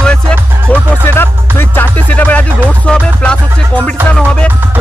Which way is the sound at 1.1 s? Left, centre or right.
Left.